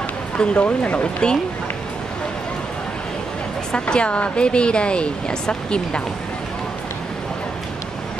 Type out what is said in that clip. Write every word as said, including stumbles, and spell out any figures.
Tương đối là nổi tiếng. Sách cho baby đây, nhà sách Kim Đồng.